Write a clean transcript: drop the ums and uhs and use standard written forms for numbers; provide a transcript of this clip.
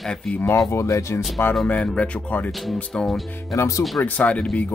At the Marvel Legends Spider-Man Retrocarded Tombstone, and I'm super excited to be